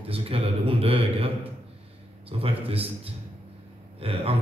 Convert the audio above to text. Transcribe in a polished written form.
Det så kallade onda ögat som faktiskt.